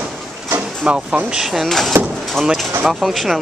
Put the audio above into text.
Malfunction on.